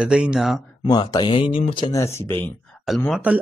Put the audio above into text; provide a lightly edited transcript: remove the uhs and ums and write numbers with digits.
لدينا معطيين متناسبين. المعطى.